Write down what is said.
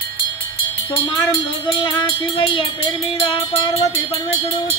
సోమవారం రోజుల్లో శివయ్య పేరు మీద పార్వతీ పరమేశ్వరుడు.